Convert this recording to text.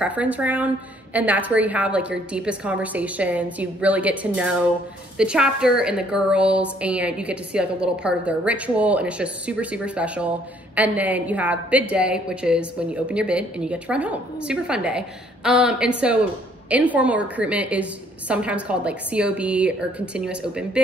Preference round. And that's where you have like your deepest conversations. You really get to know the chapter and the girls, and you get to see like a little part of their ritual, and it's just super, super special. And then you have bid day, which is when you open your bid and you get to run home. Super fun day. And so informal recruitment is sometimes called like COB or continuous open bid.